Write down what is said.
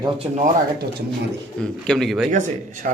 এটা হচ্ছে নর, আগেরটা হচ্ছে মাদি। কেমনি কি ভাই? ঠিক আছে।